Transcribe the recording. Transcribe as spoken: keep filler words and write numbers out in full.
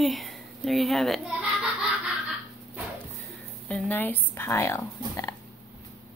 There you have it. A nice pile of that.